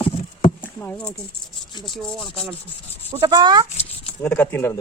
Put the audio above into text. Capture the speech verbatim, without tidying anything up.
മഴ നോക്കി എന്തൊക്കെയോ ഉണക്കാൻ കിടക്കും കുട്ടപ്പാ. ഇങ്ങനത്തെ കത്തി ഉണ്ടായിരുന്നു.